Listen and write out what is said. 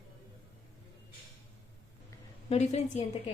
ನೋಡಿ ಫ್ರೆಂಡ್ಸ್, ಈ ಹಂತಕ್ಕೆ.